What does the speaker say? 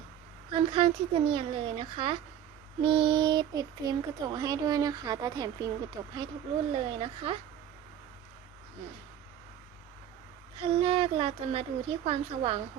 ค่อนข้างที่จะเนียนเลยนะคะ มีติดฟิล์มกระจกให้ด้วยนะคะแต่แถมฟิล์มกระจกให้ทุกรุ่นเลยนะคะ ขั้นแรกเราจะมาดูที่ความสว่าง